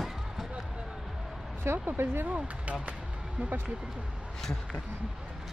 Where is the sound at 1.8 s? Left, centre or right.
Right.